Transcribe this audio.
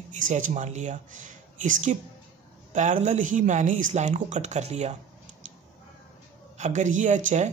इसे एच मान लिया। इसके पैरेलल ही मैंने इस लाइन को कट कर लिया। अगर ये एच है।